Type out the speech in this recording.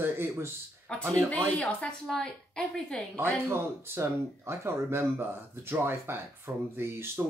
It was our TV, our satellite, everything. I can't remember the drive back from the storm.